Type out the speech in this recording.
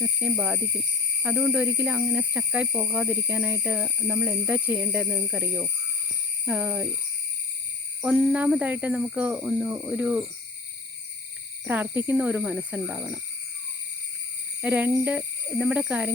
ബിസിനസ്സിനെയും ബാധിക്കും. അതുകൊണ്ട് ഒരിക്കലും അങ്ങനെ സ്റ്റക്കായി പോകാതിരിക്കാനായിട്ട് നമ്മൾ എന്താ ചെയ്യേണ്ടതെന്ന് നിങ്ങൾക്കറിയോ? ഒന്നാമതായിട്ട് നമുക്ക് ഒരു പ്രാർത്ഥിക്കുന്ന ഒരു മനസ്സുണ്ടാവണം. രണ്ട്, നമ്മുടെ കാര്യങ്ങൾ.